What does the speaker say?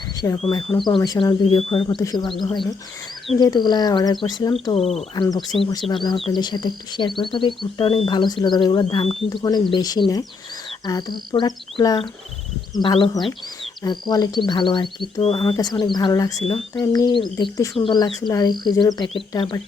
সেরকম এখনও promotional video করার মতো সৌভাগ্য হয়নি। যেহেতু এগুলো অর্ডার করছিলাম তো আনবক্সিং করছি, ভাবলাম আপনাদের সাথে একটু শেয়ার করি। তবে এই গুড়টা অনেক ভালো ছিল, তবে এগুলোর দাম কিন্তু অনেক বেশি নেয়। তবে প্রোডাক্টগুলো ভালো হয়, কোয়ালিটি ভালো আর কি। তো আমার কাছে অনেক ভালো লাগছিলো, তো এমনি দেখতে সুন্দর লাগছিলো। আর এই খেজুরের প্যাকেটটা আবার।